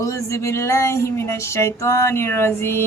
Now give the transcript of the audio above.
আউযু বিল্লাহি মিনাশ শাইতানির রাজিম।